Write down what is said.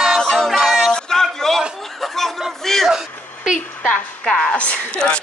Staat hij hoor! Vlag nummer 4! Pita kaas.